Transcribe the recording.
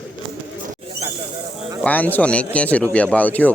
581 રૂપિયા ભાવ થયો.